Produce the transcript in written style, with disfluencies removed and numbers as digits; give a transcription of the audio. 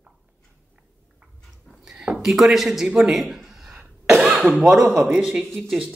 কি করে সে জীবনে বড় হবে সেইটি চেষ্টা।